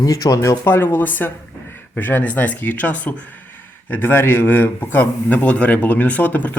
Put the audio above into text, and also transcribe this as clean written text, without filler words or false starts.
Нічого не опалювалося. Вже не знаю, скільки часу. Двері, поки не було дверей, було мінусова температура.